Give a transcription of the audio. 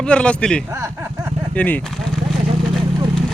धरला असतील यांनी.